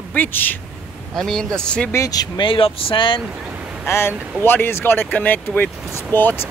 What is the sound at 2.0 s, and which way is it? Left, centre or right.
Speech, left.